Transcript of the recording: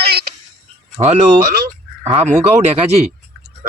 Hello. Hello. હા, હું કહું ડેકાજી.